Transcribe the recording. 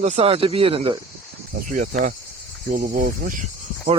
Sadece bir yerinde su yatağı yolu bozmuş.